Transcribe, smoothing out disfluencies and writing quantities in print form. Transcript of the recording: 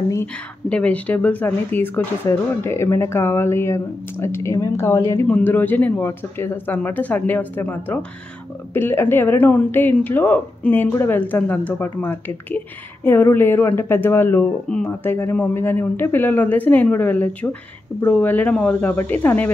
అన్నీ అంటే వెజిటేబుల్స్ అన్నీ తీసుకొచ్చేసారు. అంటే ఏమైనా కావాలి అని, ఏమేమి కావాలి అని ముందు రోజే నేను వాట్సాప్ చేసేస్తాను అనమాట. సండే వస్తే మాత్రం అంటే ఎవరైనా ఉంటే ఇంట్లో నేను కూడా వెళ్తాను దాంతోపాటు మార్కెట్కి. ఎవరు లేరు అంటే పెద్దవాళ్ళు మా అత్తయ్య కానీ మమ్మీ కానీ ఉంటే పిల్లలు వదిలేసి నేను కూడా వెళ్ళొచ్చు. ఇప్పుడు వెళ్ళడం అవ్వదు కాబట్టి తనే.